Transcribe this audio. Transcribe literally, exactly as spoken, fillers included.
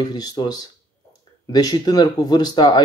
Hristos. Deși tânăr cu vârsta, a